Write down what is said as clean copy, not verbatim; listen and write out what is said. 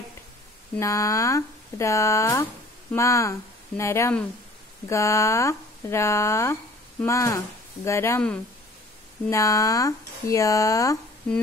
ना रा मा नरम, गा रा मा गरम, ना य।